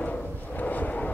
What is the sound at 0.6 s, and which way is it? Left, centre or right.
Vehicle, left.